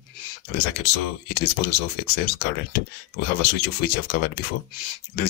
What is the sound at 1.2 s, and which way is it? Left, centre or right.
Speech, left.